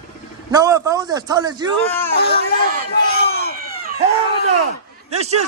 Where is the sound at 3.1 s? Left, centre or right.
Left.